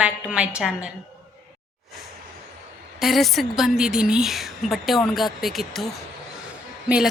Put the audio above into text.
Back to my channel. ಟೆರೆಸ್ಸಿಗೆ ಬಂದಿದ್ದೀನಿ, ಬಟ್ಟೆ ಒಣಗಾಕ್ಬೇಕಿತ್ತು ಮೇಲೆ.